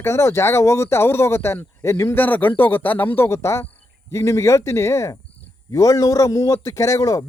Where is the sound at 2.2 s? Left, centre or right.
Left.